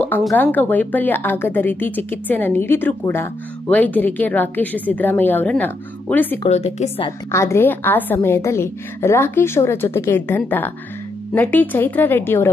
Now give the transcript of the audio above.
ಅಂಗಾಂಗ ವೈಫಲ್ಯ ಆಗದ ರೀತಿ ಚಿಕಿತ್ಸೆಯನ್ನ ನೀಡಿದ್ರೂ ಕೂಡ ವೈದ್ಯರಿಗೆ ರಾಕೇಶ್ ಸಿದ್ದರಾಮಯ್ಯ ಅವರನ್ನ ಉಳಿಸಿಕೊಳ್ಳೋದಕ್ಕೆ ಸಾಧ್ಯ. ಆದ್ರೆ ಆ ಸಮಯದಲ್ಲಿ ರಾಕೇಶ್ ಅವರ ಜೊತೆಗೆ ಇದ್ದಂತ ನಟಿ ಚೈತ್ರಾ ರೆಡ್ಡಿ ಅವರ